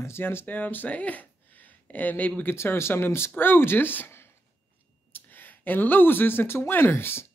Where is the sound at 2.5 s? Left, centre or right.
Left.